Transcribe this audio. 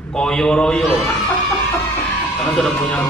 Koyo Royo. Karena sudah punya.